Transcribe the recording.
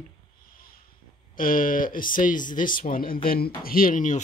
It says this one, and then here in your